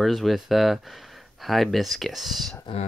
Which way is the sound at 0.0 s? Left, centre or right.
Centre.